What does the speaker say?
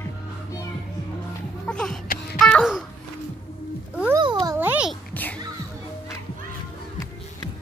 Okay. Ow! Ooh, a lake.